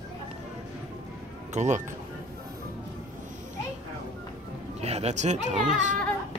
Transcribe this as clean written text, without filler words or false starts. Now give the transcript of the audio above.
Go look. Yeah, that's it, Thomas.